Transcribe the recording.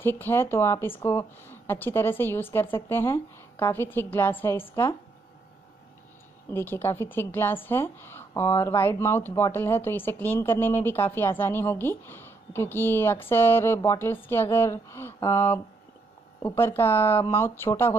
Thick है, तो आप इसको अच्छी तरह से यूज़ कर सकते हैं। काफ़ी थिक ग्लास है इसका, देखिए काफ़ी थिक ग्लास है और wide mouth bottle है, तो इसे क्लीन करने में भी काफ़ी आसानी होगी, क्योंकि अक्सर बॉटल्स के अगर ऊपर का माउथ छोटा।